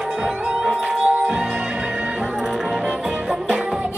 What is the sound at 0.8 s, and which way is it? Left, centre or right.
Music, centre.